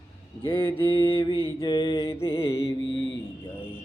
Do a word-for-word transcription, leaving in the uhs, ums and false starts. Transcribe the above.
जय देवी जय देवी जय.